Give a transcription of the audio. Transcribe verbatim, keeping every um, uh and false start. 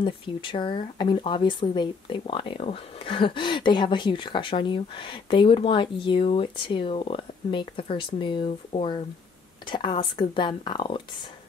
In the future, I mean, obviously they, they want you. They have a huge crush on you. They would want you to make the first move or to ask them out.